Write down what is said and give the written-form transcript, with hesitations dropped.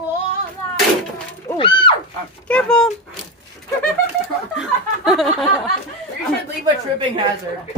Ooh, careful. You should leave a tripping hazard.